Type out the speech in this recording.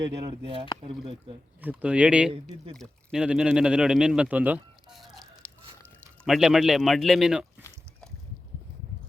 ಸಿಕ್ತು ಏಡಿ. ಮೀನದು ಮೀನು ಮೀನದು ನೋಡಿ, ಮೀನು ಬಂತು ಒಂದು. ಮಡ್ಲೆ ಮಡ್ಲೆ ಮಡ್ಲೆ ಮೀನು.